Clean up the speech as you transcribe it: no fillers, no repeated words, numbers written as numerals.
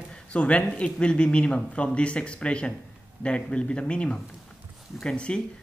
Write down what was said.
So when it will be minimum from this expression, that will be the minimum. You can see.